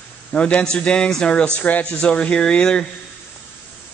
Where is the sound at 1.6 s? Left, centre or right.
Left.